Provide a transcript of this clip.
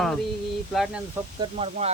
ಅಂದ್ರೆ ಈಗ ಈ ಪ್ಲಾಟ್ನ ಸೊಪ್ಪು ಕಟ್ ಮಾಡ್ಕೊಂಡು.